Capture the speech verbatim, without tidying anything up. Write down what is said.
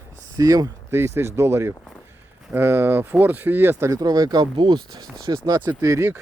сім тисяч доларів. Е, Ford Fiesta, літровий EcoBoost, шістнадцятий рік.